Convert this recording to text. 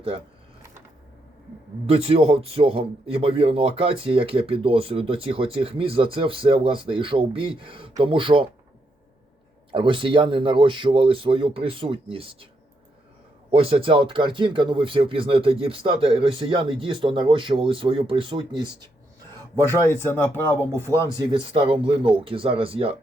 До цього, ймовірно, акації, як я підозрюю, до цих оцих місць, за це все, власне, йшов бій, тому що росіяни нарощували свою присутність. Ось оця от картинка, ну, ви всі впізнаєте Діпстати, росіяни дійсно нарощували свою присутність. Вважається, на правому фланзі від Старомлиновки. Зараз я.